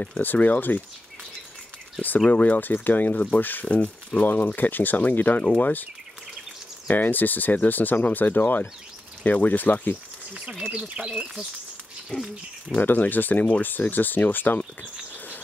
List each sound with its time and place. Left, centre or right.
0.2 s speech: left
2.0 s speech: left
3.6 s speech: left
6.9 s speech: left
10.3 s speech: centre
12.1 s speech: left
12.8 s speech: left